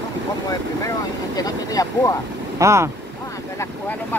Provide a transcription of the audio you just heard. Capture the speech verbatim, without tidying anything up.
Como el primero en que no tenía púa. Ah. Ah, las púas lo más.